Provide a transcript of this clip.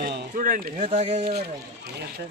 చూడండి.